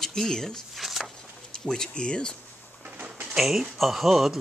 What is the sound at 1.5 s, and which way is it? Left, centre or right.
Speech, centre.